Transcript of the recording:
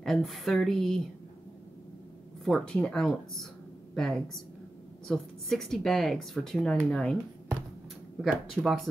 And 30 14-ounce bags. So 60 bags for $2.99. We got two boxes.